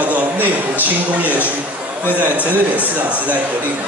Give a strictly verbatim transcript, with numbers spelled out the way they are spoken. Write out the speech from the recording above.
做内湖轻工业区，那在陈水扁市长时代核定的。